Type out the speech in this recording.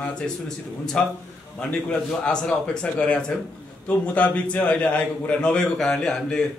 चाहिँ सुनिश्चित हुन्छ भन्ने कुरा जो आशा र अपेक्षा गरेका छौँ, त्यो मुताबिक चाहिँ अहिले आएको कुरा नभएको कारणले हामीले।